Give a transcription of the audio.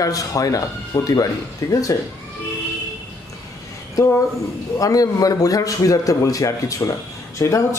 Charge হয় না প্রতিবারই, ঠিক আছে? তো আমি মানে বোঝার সুবিধার্থে বলছি, আর কিছু না। সেটা হচ্ছে।